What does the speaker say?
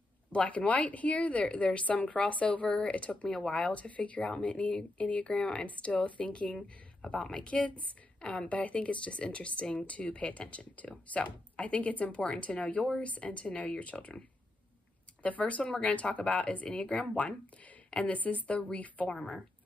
Black and white here, there's some crossover. It took me a while to figure out my Enneagram. I'm still thinking about my kids, but I think it's just interesting to pay attention to. So I think it's important to know yours and to know your children. The first one we're going to talk about is Enneagram 1, and this is the reformer.